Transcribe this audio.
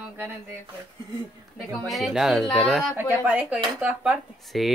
Ganas de comer enchiladas, ¿verdad? Aquí aparezco yo en todas partes. Sí.